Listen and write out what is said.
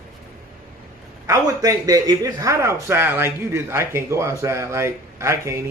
I would think that if it's hot outside, like you just, I can't go outside. Like, I can't.